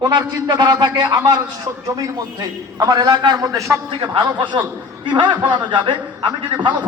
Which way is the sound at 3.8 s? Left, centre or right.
Right.